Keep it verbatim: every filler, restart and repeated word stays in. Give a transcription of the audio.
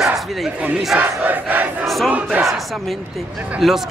Esos fideicomisos son precisamente los